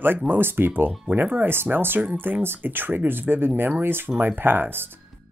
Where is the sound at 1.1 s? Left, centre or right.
Right.